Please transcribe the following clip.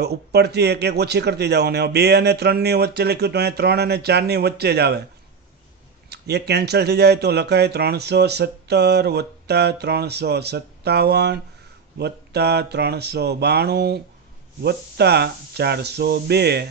ઉપરથી એક એક ઓછી કરતી જાઓ અને 2 અને 3ની વચ્ચે લખ્યું તો અહીંયા 3 અને 4ની વચ્ચે જ આવે. એ કેન્સલ થઈ જાય તો લખાય 317 વત્તા 357 વત્તા 392 વત્તા 402.